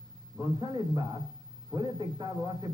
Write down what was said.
González Byass fue detectado hace